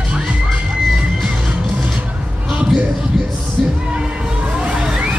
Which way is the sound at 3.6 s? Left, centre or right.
Centre.